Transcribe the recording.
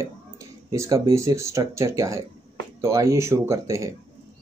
इसका basic structure क्या है। तो आइए शुरू करते हैं।